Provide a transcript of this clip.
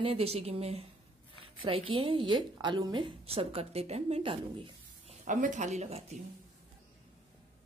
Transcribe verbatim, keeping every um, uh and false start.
मैंने देसी घी में फ्राई किए हैं, ये आलू में सर्व करते टाइम मैं डालूंगी। अब मैं थाली लगाती हूँ।